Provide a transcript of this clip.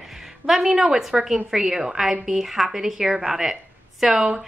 Let me know what's working for you. I'd be happy to hear about it. So